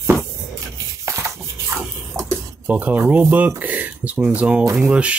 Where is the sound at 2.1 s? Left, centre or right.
Right.